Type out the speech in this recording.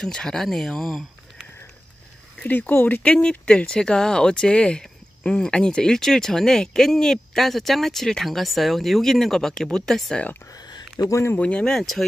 엄청 잘하네요. 그리고 우리 깻잎들 제가 어제 아니죠, 일주일 전에 깻잎 따서 장아찌를 담갔어요. 근데 여기 있는 거밖에 못 땄어요. 요거는 뭐냐면 저희